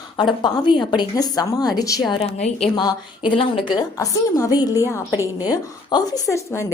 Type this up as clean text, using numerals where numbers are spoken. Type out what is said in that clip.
அட பாவி அப்படின்னு சம அடிச்சு ஆறாங்க. ஏமா இதெல்லாம் உனக்கு அசிங்கமாவே இல்லையா அப்படின்னு ஆஃபீஸர்ஸ் வந்து.